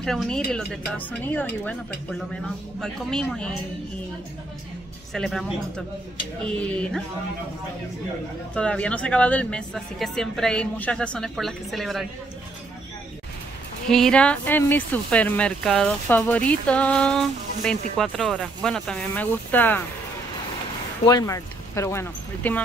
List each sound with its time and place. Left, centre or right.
0.0 s speech: centre
5.1 s speech: centre
8.5 s speech: centre
13.8 s speech: centre
21.0 s speech: centre